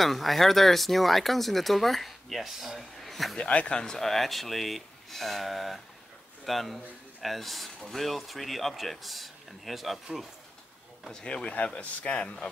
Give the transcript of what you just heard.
I heard there's new icons in the toolbar. Yes, and the icons are actually done as real 3D objects. And here's our proof. Because here we have a scan of